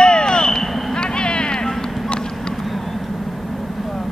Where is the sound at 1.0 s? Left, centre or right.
Left.